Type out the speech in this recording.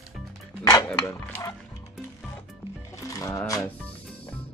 Look, Evan. Nice.